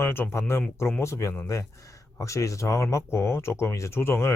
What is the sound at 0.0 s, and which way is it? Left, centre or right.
Speech, left.